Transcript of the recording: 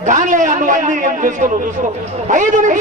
కానీ నువ్వు అన్ని చూసుకో, నువ్వు చూసుకో. 5.